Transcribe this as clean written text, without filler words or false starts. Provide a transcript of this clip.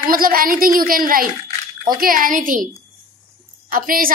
मतलब anything you can write, okay, anything अपने हिसाब।